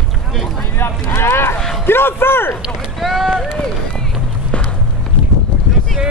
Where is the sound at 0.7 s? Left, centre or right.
Left.